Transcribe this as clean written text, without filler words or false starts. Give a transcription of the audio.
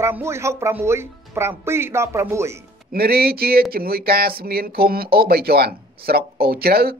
666 716។ នារីជាជំនួយការស្មៀនឃុំអូបីជាន់ ស្រុកអូជ្រៅ។